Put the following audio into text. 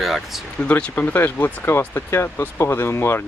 Реакцію. Ти, до речі, пам'ятаєш, була цікава стаття, то спогади мемуарні.